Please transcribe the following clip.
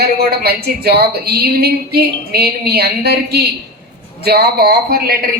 కూడా మంచి జాబ్. ఈవినింగ్కి నేను మీ అందరికీ job offer letter.